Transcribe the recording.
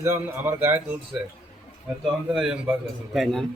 যখন আমার গায়ে তুলছে তখন তো এরকম বাজ। তাই না?